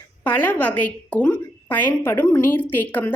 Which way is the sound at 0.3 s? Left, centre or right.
Left.